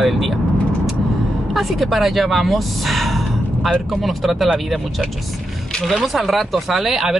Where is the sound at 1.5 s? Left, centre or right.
Centre.